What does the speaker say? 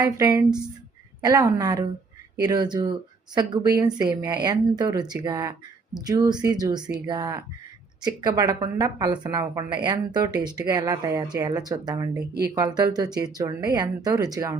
Hi friends, ఎలా ఉన్నారు? ఈరోజు సగ్గుబియ్యం సేమియా ఎంతో రుచిగా, జ్యూసీ జ్యూసీగా, చిక్కబడకుండా పలసనవ్వకుండా ఎంతో టేస్టీగా ఎలా తయారు చేయాలో చూద్దామండి. ఈ కొలతలతో చేసి చూడండి, ఎంతో రుచిగా.